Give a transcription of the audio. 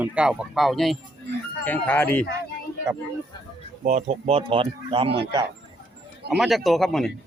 39,000บักเป้าใหญ่ แข้งขาดี ครับ บ่ถกบ่ถอน39,000เอามาจากตัวครับมื้อนี้